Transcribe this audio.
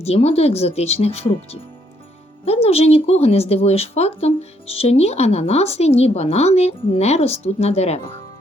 Йдімо до екзотичних фруктів. Певно, вже нікого не здивуєш фактом, що ні ананаси, ні банани не ростуть на деревах.